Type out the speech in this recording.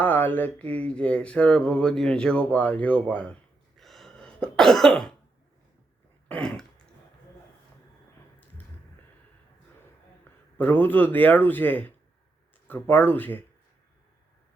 લાલ કી જય. સર્વ ભગવદીઓ જય ગોપાલ, જય ગોપાલ. પ્રભુ તો દયાળુ છે, કૃપાળુ છે.